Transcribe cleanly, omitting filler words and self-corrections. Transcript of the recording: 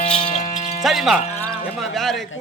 சரிம்மா. ஏம்மா வேற.